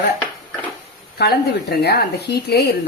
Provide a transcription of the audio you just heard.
கலந்து விட்டுருங்க. அந்த ஹீட்லேயே இருந்தா.